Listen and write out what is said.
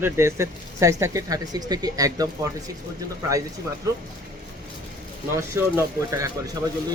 ড্রেসের সাইজ থাকে 36 থেকে একদম 46 পর্যন্ত। প্রাইস দিচ্ছি মাত্র 990 টাকা করে। সবাই জলদি।